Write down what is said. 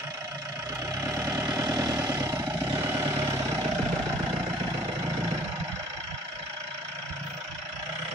(no speech)